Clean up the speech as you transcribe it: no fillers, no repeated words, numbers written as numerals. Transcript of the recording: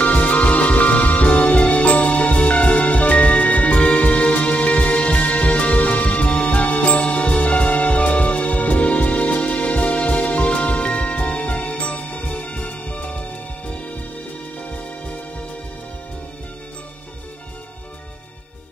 (no speech)